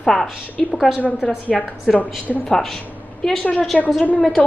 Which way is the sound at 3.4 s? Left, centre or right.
Left.